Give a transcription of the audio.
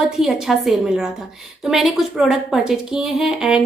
ही अच्छा सेल मिल रहा था। तो मैंने कुछ प्रोडक्ट परचेज किए हैं। एंड।